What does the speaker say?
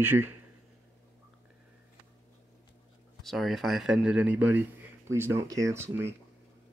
Sorry if I offended anybody. Please don't cancel me.